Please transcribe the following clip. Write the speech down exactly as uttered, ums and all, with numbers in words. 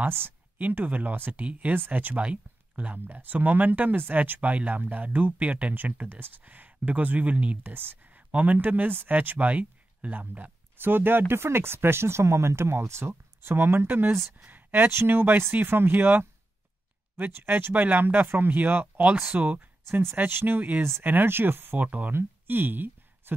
Mass into velocity is h by lambda. So momentum is h by lambda. Do pay attention to this because we will need this. Momentum is h by lambda. So there are different expressions for momentum also. So momentum is h nu by c from here, which h by lambda from here also, since h nu is energy of photon, E, so